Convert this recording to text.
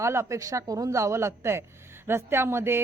हाल अपेक्षा करून जावं लागतंय रस्त्यामध्ये.